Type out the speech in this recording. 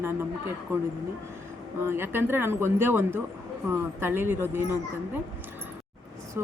ನಾನು ನಂಬಿಕೆ ಇಟ್ಕೊಂಡಿದ್ದೀನಿ. ಯಾಕಂದರೆ ನನಗೊಂದೇ ಒಂದು ತಲೆಯಲ್ಲಿರೋದೇನು ಅಂತಂದರೆ. ಸೊ.